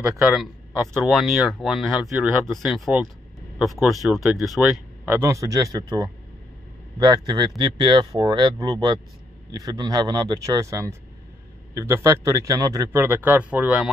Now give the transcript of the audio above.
The car, and after 1 year, 1.5 year, you have the same fault, of course you will take this way. I don't suggest you to deactivate DPF or AdBlue, but if you don't have another choice and if the factory cannot repair the car for you, I